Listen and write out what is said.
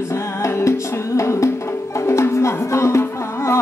Go'zallik shu.